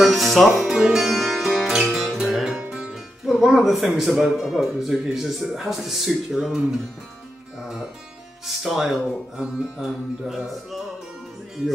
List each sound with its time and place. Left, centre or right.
0.0 s speech: centre
8.5 s speech: centre